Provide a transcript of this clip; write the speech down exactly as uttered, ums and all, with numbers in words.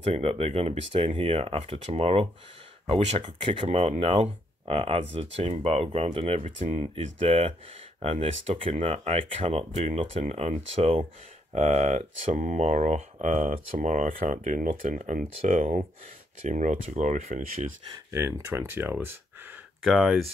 Think that they're gonna be staying here after tomorrow. I wish I could kick them out now, uh, as the team battleground and everything is there and they're stuck in that. I cannot do nothing until uh, tomorrow. Uh, tomorrow I can't do nothing until Team Road to Glory finishes in twenty hours. Guys,